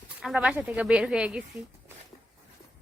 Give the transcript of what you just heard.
আমরা বাসা থেকে বের হয়ে গেছি।